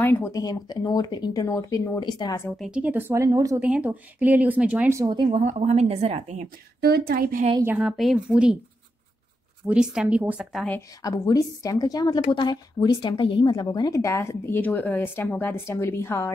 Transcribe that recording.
होते हैं, नोड फिर इंटरनोड फिर नोड, इस तरह से होते हैं, ठीक है। तो स्वॉलन नोड्स होते हैं तो क्लियरली उसमें जॉइंट्स जो होते हैं वह हमें नजर आते हैं। थर्ड टाइप है यहाँ पे वुडी स्टेम भी हो सकता है। अब वुडी स्टेम का क्या मतलब होता है? वुडी स्टेम का यही मतलब होगा ना कि ये जो स्टेम होगा, the stem will be hard।